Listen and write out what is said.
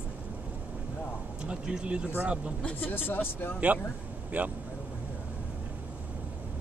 No. That's usually the problem. Is this us down Yep. here? Yep. Right over here.